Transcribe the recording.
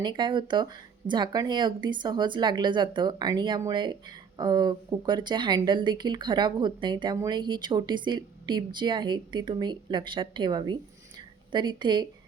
आणि काय होतं, झाकण हे अगदी सहज लागलं जातं आणि यामुळे कुकरचे हँडल देखील खराब होत नाही. त्यामुळे ही छोटीशी टीप जी आहे ती तुम्ही लक्षात ठेवावी. तर इथे.